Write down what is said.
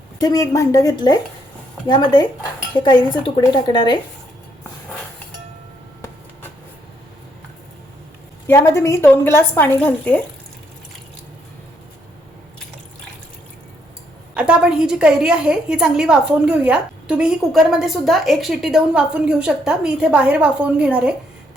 इथे मी एक भांडं घेतलंय, यामध्ये हे कैरीचे तुकडे टाकणार आहे. यामध्ये मी 2 ग्लास पाणी घालते. आता आपण ही जी कैरी आहे ही चांगली वाफवून घेऊया. तुम्ही ही कुकरमध्ये सुद्धा एक शिट्टी देऊन वाफवून घेऊ शकता. मी इथे बाहेर वाफवून घेणार आहे.